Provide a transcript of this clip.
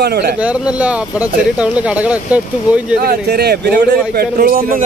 വേറൊന്നല്ല, ഇവിടെ ചെറിയ ടൗണിലെ കടകളൊക്കെ എടുത്തു പോയും ചെയ്തു. ചെറിയ പിന്നെ ഇവിടെ പെട്രോൾ പമ്പും.